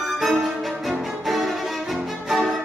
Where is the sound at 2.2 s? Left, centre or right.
Centre.